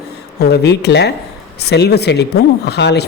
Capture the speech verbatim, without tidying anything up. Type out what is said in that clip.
உங்கள் வீட்டில் செல்வ செழிப்பும் மகாலட்சுமி.